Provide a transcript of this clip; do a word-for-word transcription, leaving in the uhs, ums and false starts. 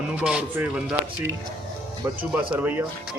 અનુબા ઉર્ફે વનરાજસિંહ બચ્ચુબા સરવૈયા.